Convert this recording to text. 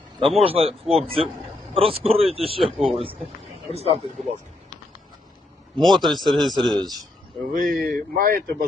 А можна, хлопці, розкурити ще когось? Представтесь, будь ласка. Мотрич Сергій Сергійович. Ви маєте бажання?